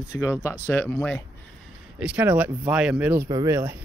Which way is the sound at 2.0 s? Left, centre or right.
Centre.